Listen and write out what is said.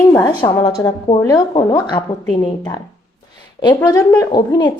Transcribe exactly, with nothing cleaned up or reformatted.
কিংবা সমালোচনা করলেও কোনো আপত্তি নেই তার। এ প্রজন্মের অভিনেত্রী।